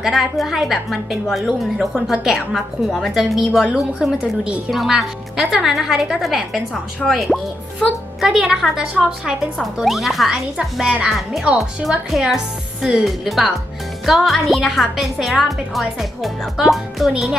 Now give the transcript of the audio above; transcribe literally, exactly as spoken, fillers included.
ก็ได้เพื่อให้แบบมันเป็น volume นะทุกคนพอแกะออกมาหัวมันจะมี volume ขึ้นมันจะดูดีขึ้นมากๆแล้วจากนั้นนะคะเดียก็จะแบ่งเป็นสองช่ออย่างนี้ฟึบก็เดียนะคะจะชอบใช้เป็นสองตัวนี้นะคะอันนี้จากแบรนด์อ่านไม่ออกชื่อว่า Clear สื่อหรือเปล่าก็อันนี้นะคะเป็นเซรั่มเป็น oil ใส่ผมแล้วก็ตัวนี้เนี่ย